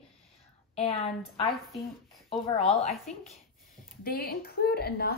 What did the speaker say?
And I think overall, I think they include enough.